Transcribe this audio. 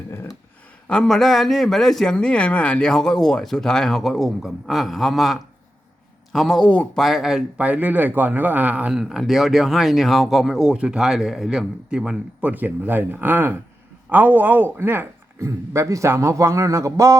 อันบ่ได้อันนี้ บ่ได้เสียงนี้ หันก่อ เดี๋ยวเฮาก็อู้ สุดท้ายเฮาก็อู้กั๋น เฮามาอู้ไปเรื่อยๆ ก่อน แล้วก็อันเดี๋ยวไห้นี่เฮาก็มาอู้สุดท้ายเลย ไอ้เรื่องตี้มันเปิ้นเขียนมาได้นะ เอาเนี่ย แบบตี้สามเฮาฟังแล้วนะ ก็บ่